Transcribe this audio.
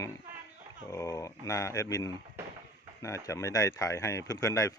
หน้าแอดมิน น่าจะไม่ได้ถ่ายให้เพื่อนๆได้